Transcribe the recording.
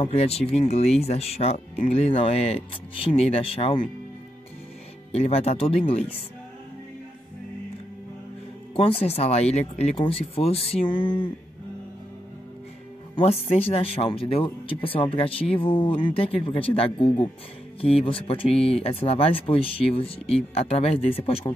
Um aplicativo em inglês da Xiaomi, inglês não, é chinês da Xiaomi. Ele vai estar todo em inglês. Quando você instalar ele, ele é como se fosse um assistente da Xiaomi, entendeu? Tipo assim, um aplicativo, não tem aquele aplicativo da Google que você pode adicionar vários dispositivos e através dele você pode